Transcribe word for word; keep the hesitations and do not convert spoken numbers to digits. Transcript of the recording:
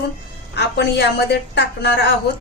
आपण यामध्ये टाकणार आहोत.